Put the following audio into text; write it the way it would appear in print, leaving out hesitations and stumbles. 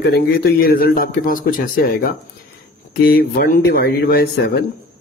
करेंगे तो ये रिजल्ट आपके पास कुछ ऐसे आएगा कि 1 divided by 7।